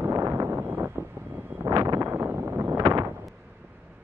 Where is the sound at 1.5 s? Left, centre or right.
Right.